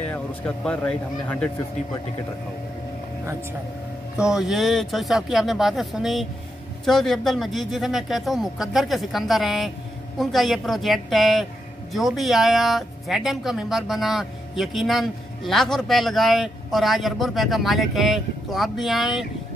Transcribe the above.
और उसके बाद पर राइड हमने 150 पर टिकट रखा हुआ है। अच्छा, तो ये चौधरी साहब की आपने बातें सुनी। चौधरी अब्दुल मजीद जिसे मैं कहता हूँ मुकद्दर के सिकंदर हैं, उनका ये प्रोजेक्ट है। जो भी आया ZM का मेंबर बना, यकीनन लाखों रुपए लगाए और आज अरबों रुपए का मालिक है। तो आप भी आएँ।